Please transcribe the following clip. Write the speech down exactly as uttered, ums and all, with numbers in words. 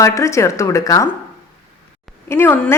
Water ചേർത്ത് കൊടുക്കാം. ഇനി ഒന്നര.